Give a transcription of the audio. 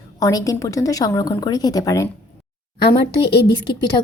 অনেক দিন পর্যন্ত সংরক্ষণ করে খেতে পারেন। আমার তো এই বিস্কিট পিঠা।